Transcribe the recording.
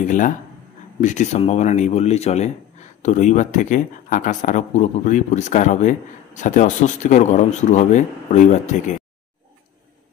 মেঘলা, বৃষ্টির সম্ভাবনা নেই বললেই চলে। তো রবিবার থেকে আকাশ আরও পুরোপুরি পরিষ্কার হবে, সাথে অস্বস্তিকর গরম শুরু হবে রবিবার থেকে।